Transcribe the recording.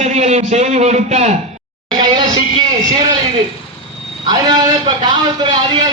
வசதிகளையும் செய்து கொடுத்த கையில சிக்கி சீரழியுது. அதனாலதான் இப்ப காவல்துறை அதிகாரி.